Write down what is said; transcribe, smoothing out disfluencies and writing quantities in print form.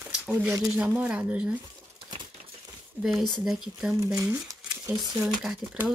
o Dia dos Namorados, né? Veio esse daqui também. Esse é o encarte